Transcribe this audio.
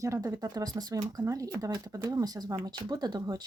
Я рада вітати вас на своєму каналі і давайте подивимося з вами, чи буде довгоочікувана.